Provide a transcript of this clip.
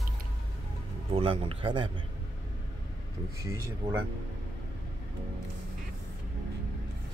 Vô lăng còn khá đẹp này, túi khí trên vô lăng.